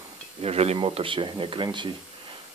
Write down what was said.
Jeżeli motor się nie kręci,